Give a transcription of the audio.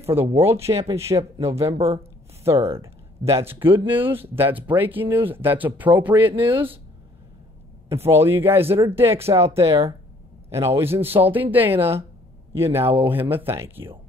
For the World Championship, November 3rd. That's good news. That's breaking news. That's appropriate news. And for all you guys that are dicks out there and always insulting Dana, you now owe him a thank you.